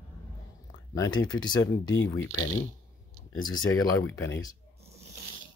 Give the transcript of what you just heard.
1957 D wheat penny. As you can see, I got a lot of wheat pennies.